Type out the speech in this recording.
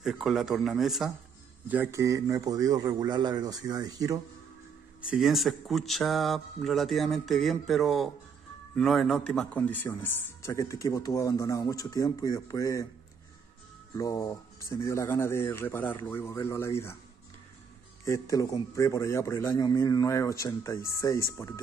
Es con la tornamesa, ya que no he podido regular la velocidad de giro. Si bien se escucha relativamente bien, pero no en óptimas condiciones, ya que este equipo estuvo abandonado mucho tiempo y después se me dio la gana de repararlo y volverlo a la vida. Este lo compré por allá por el año 1986, por